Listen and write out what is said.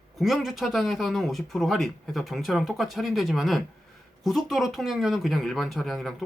공영주차장에서는 50% 할인 해서 경차랑 똑같이 할인되지만은 고속도로 통행료는 그냥 일반 차량이랑